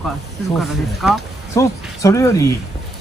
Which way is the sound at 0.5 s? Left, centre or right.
Centre.